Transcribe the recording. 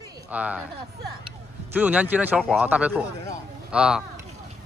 哎，99年今年小伙啊，大白兔啊。